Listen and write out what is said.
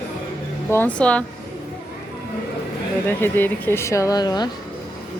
Bonsoir. Böyle hediyelik eşyalar var.